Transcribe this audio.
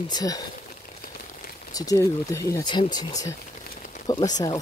To do, or attempting to put myself.